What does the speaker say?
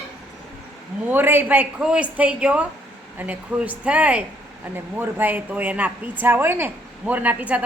મોરઈભાઈ ખુશ થઈ ગયો અને ખુશ થઈ અને મોરભાઈ તો એના પીછા હોય ને, મોરના પીછા.